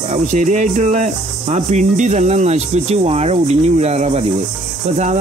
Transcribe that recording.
ശരിയായിട്ടുള്ള ആ പിണ്ടി തന്നെ നശിപ്പിച്ച് വാഴ ഒടിഞ്ഞു വീഴാറാ പതിവ്. ഇപ്പോൾ സാധാരണ.